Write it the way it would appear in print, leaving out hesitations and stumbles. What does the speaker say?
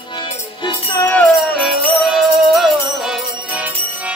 Krishna.